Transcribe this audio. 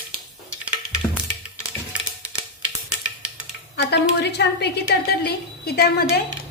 आता मोहरी छानपैकी तडतडली की त्यामध्ये